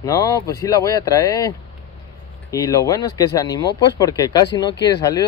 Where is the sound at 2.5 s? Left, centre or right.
Centre.